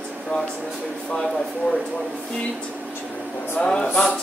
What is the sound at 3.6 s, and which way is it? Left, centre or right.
Speech, centre.